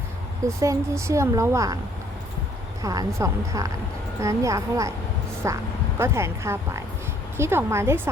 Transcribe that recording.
คือเส้นที่เชื่อมระหว่าง ฐาน 2 ฐานเพราะนั้นยาวเท่าไหร่ 3 ก็แทนค่าไป คิดออกมาได้